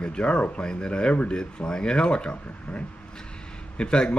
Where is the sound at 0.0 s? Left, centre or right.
Left.